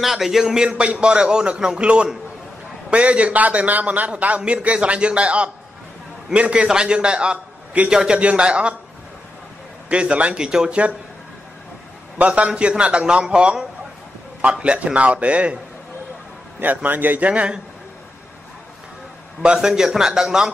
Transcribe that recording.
ណាដែលយើងមានពេញបរិបូរណ៍នៅក្នុងខ្លួន ពេលយើងដើរទៅណាមកណា ថាតើមានគេស្រឡាញ់យើងដែរអត់? មានគេស្រឡាញ់យើងដែរអត់? គេចូលចិត្តយើងដែរអត់? គេស្រឡាញ់គេចូលចិត្ត។ បើសិនជាថ្នាក់ដឹកនាំផង អត់ធ្លាក់ឆ្នោតទេ នេះអាត្មានិយាយអញ្ចឹងណា។ បើសិនជាថ្នាក់ដឹកនាំ